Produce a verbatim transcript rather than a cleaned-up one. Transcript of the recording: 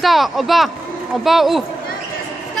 En bas, en bas, en haut.